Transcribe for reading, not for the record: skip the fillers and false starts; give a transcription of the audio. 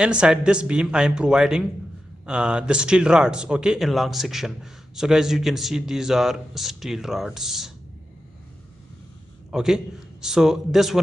Inside this beam I am providing the steel rods, okay, in long section. So guys, you can see these are steel rods. Okay, so this one.